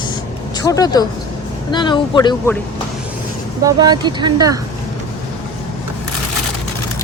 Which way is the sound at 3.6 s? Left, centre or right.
Centre.